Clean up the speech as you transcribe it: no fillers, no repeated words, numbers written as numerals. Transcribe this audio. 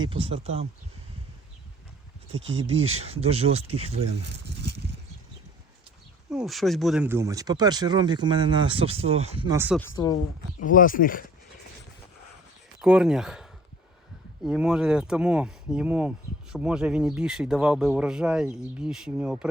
По сортам такі більш до жорстких вин. Ну, щось будемо думати. По-перше, ромбік у мене на собство власних корнях. І може тому йому, щоб може він і більший давав би урожай, і більший в нього.